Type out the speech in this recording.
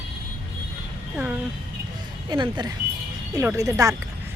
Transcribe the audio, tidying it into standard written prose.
ಏನಂತಾರೆ, ಇಲ್ಲಿ ನೋಡ್ರಿ, ಇದು ಡಾರ್ಕ್.